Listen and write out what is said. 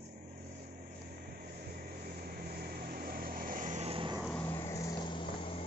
(no speech)